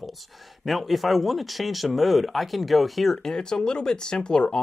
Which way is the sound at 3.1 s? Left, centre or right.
Centre.